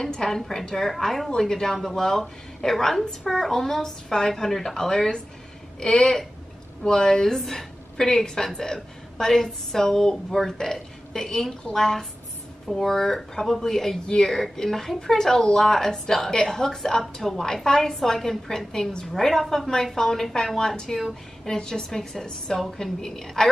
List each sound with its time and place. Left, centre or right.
0.0 s a woman's voice: centre